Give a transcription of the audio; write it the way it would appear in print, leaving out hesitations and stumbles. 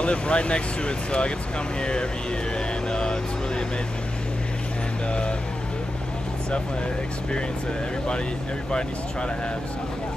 I live right next to it, so I get to come here every year, and it's really amazing. And it's definitely an experience that everybody needs to try to have. So.